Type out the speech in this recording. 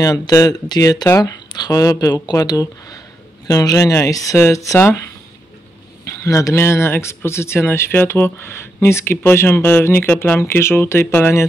Dieta, choroby układu krążenia i serca, nadmierna ekspozycja na światło, niski poziom barwnika plamki żółtej, palenie.